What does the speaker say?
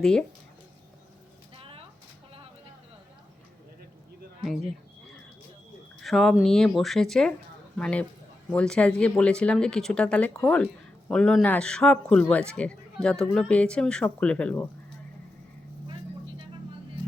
দিয়ে। এই যে সব নিয়ে বসেছে, মানে বলছে আজকে বলেছিলাম যে কিছুটা তাহলে খোল, বললো না সব খুলবো আজকে, যতগুলো পেয়েছি আমি সব খুলে ফেলবো।